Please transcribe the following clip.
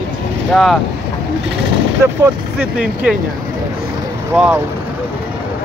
Yeah. The fourth city in Kenya. Wow.